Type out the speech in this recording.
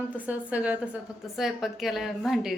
तसं सगळं तसं, फक्त स्वयंपाक केला, भांडे.